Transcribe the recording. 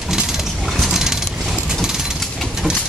(no speech)